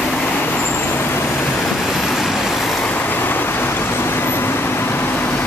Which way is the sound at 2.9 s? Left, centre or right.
Left.